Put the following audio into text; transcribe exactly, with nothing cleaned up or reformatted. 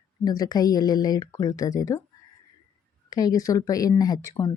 ಇಲ್ಲದ್ರೆ ಕೈಯಲ್ಲೆಲ್ಲ ಹಿಡ್ಕೊಳ್ತದೆ ಇದು. ಕೈಗೆ ಸ್ವಲ್ಪ ಎಣ್ಣೆ ಹಚ್ಚಿಕೊಂಡು.